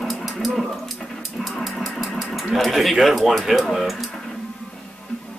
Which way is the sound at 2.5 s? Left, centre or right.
Centre.